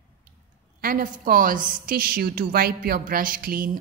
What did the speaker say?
And of course, tissue to wipe your brush clean